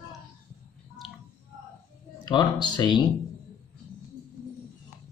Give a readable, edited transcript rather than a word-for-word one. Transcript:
Or saying.